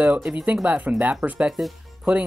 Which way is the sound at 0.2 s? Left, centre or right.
Centre.